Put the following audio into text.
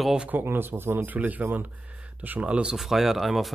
Drauf gucken. Das muss man natürlich, wenn man das schon alles so frei hat, einmal.